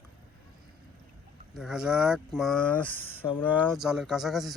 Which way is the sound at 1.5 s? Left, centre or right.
Centre.